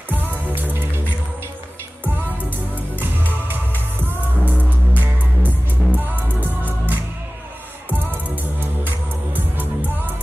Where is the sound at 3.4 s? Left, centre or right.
Right.